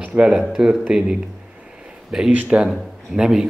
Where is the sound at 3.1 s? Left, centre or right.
Centre.